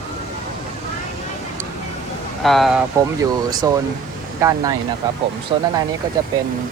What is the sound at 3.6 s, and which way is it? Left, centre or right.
Speech, centre.